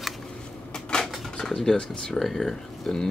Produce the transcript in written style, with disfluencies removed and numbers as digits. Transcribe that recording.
So as you guys can see right here, the